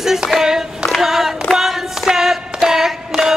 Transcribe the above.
Not one step back, no.